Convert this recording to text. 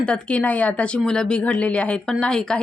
म्हणतात की नाही, आताची मुलं बिघडलेली आहेत, पण नाही, काही.